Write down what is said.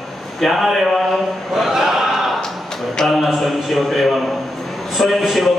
ક્યાંના રહેવાનું? વડતાલના સ્વયંસેવક રહેવાનું. સ્વયંસેવક.